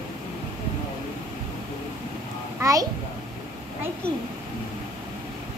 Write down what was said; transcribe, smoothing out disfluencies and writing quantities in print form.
I কি?